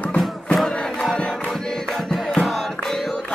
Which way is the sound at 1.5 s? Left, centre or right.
Centre.